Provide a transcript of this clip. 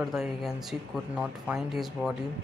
The agency could not find his body.